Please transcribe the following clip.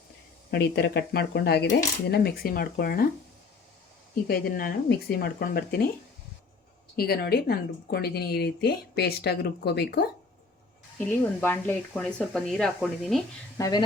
ನೋಡಿ, ಈ ಥರ ಕಟ್ ಮಾಡ್ಕೊಂಡಾಗಿದೆ. ಇದನ್ನು ಮಿಕ್ಸಿ ಮಾಡ್ಕೊಳ್ಳೋಣ. ಈಗ ಇದನ್ನು ನಾನು ಮಿಕ್ಸಿ ಮಾಡ್ಕೊಂಡು ಬರ್ತೀನಿ. ಈಗ ನೋಡಿ, ನಾನು ರುಬ್ಕೊಂಡಿದ್ದೀನಿ. ಈ ರೀತಿ ಪೇಸ್ಟಾಗಿ ರುಬ್ಕೋಬೇಕು. ಇಲ್ಲಿ ಒಂದು ಬಾಣಲೆ ಇಟ್ಕೊಂಡು ಸ್ವಲ್ಪ ನೀರು ಹಾಕ್ಕೊಂಡಿದ್ದೀನಿ. ನಾವೇನಾದ್ರು.